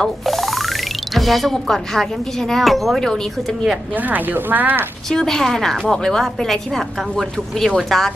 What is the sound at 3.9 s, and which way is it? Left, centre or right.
Speech, right.